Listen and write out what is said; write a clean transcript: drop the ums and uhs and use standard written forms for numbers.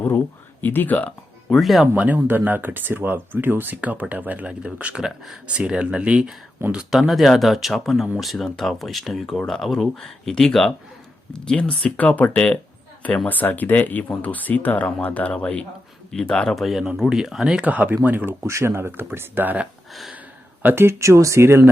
ಅವರು ಇದೀಗ ಒಳ್ಳೆಯ ಮನೆಯೊಂದನ್ನು ಕಟ್ಟಿಸಿರುವ ವಿಡಿಯೋ ಸಿಕ್ಕಾಪಟ್ಟೆ ವೈರಲ್ ಆಗಿದೆ ವೀಕ್ಷಕರ. ಸೀರಿಯಲ್ನಲ್ಲಿ ಒಂದು ತನ್ನದೇ ಆದ ಛಾಪನ್ನು ಮೂಡಿಸಿದಂಥ ವೈಷ್ಣವಿ ಗೌಡ ಅವರು ಇದೀಗ ಏನು ಸಿಕ್ಕಾಪಟ್ಟೆ ಫೇಮಸ್ ಆಗಿದೆ ಈ ಒಂದು ಸೀತಾರಾಮ ಧಾರಾವಾಹಿ. ಈ ಧಾರಾವಾಹಿಯನ್ನು ನೋಡಿ ಅನೇಕ ಅಭಿಮಾನಿಗಳು ಖುಷಿಯನ್ನು ವ್ಯಕ್ತಪಡಿಸಿದ್ದಾರೆ. ಅತಿ ಹೆಚ್ಚು ಸೀರಿಯಲ್ನ.